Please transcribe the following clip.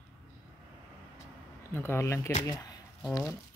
निकाल लें के लिए और।